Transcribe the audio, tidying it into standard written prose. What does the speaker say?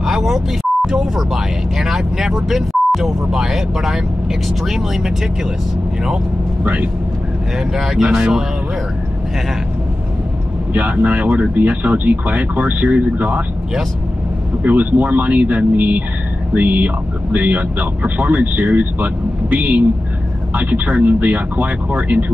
I won't be f***ed over by it, and I've never been f***ed over by it, but I'm extremely meticulous, you know? Right. And I guess rare. Yeah, and then I ordered the SLG QuietCore Series exhaust. Yes. It was more money than the Performance Series, but being I could turn the QuietCore into